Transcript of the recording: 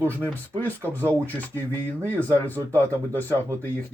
Послужним списком за участі війни, за результатами досягнути їхніх.